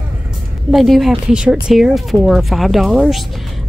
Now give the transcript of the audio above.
They do have t-shirts here for $5.